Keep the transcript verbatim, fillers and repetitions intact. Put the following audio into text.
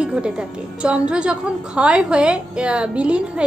ঘটে থাকে। চন্দ্র যখন ক্ষয় হয়ে বিলীন হয়ে।